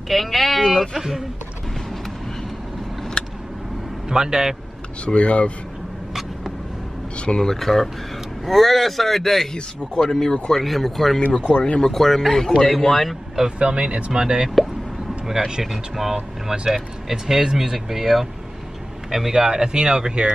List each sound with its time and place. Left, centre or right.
0.1 s speech: centre
0.9 s speech: centre
3.2 s vehicle: left
4.1 s speech: right
5.0 s speech: left
7.2 s speech: left
7.4 s speech: centre
11.4 s speech: left
11.9 s speech: centre
13.6 s speech: right
15.2 s speech: centre
17.7 s a man's voice: centre
19.3 s speech: right